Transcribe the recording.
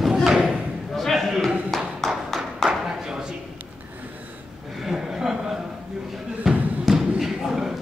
タッチ惜しい。